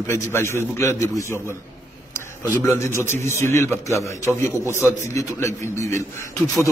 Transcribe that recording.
Pèdi paj Facebook la, depresyon pran l. Paske Blondine son ti visye li ye, li pap travay. Son vye koko santi li ye, tout nèg fin drive l. Tout foto.